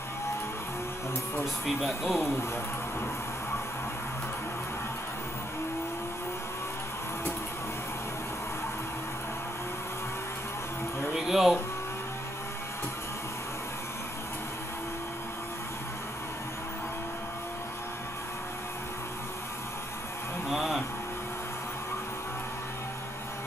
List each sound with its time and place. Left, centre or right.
1.4 s speech: centre
2.1 s speech: left
11.1 s music: centre
20.4 s a sound: centre